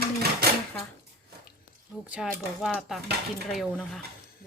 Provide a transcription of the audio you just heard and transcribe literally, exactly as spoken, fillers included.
นี่นะคะ ลูกชายบอกว่าตักมากินเร็วนะคะ